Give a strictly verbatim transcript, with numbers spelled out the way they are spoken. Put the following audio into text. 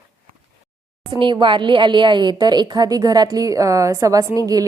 सवासणी वारली आली आहे, तर एखादी घरातली सवासणी गेली.